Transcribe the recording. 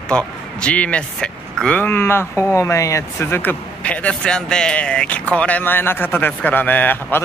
と G メッセ群馬方面へ続くペデストリアンデッキ、これ前なかったですからね。